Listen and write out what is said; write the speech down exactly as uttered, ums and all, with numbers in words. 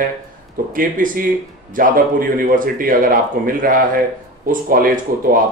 तो KPC Jadavpur university अगर आपको मिल रहा है उस कॉलेज को तो आप।